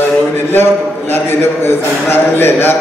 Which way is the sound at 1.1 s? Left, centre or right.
Left.